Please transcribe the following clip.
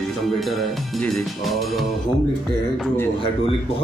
Generator है। जी जी। और home lift है जो हाइड्रोलिक बहुत।